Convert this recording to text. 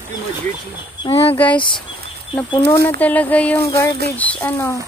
Ayan guys, napuno na talaga yung garbage, ano.